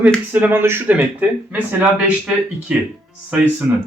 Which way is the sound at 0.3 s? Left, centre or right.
Right.